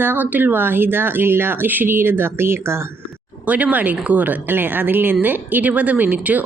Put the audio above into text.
സാഅത്തുൽ വാഹിദ ഇല്ല 20 ദഖീഖ, ഒരു മണിക്കൂർ അല്ലേ, അതിൽ നിന്ന് 20 മിനിറ്റ്.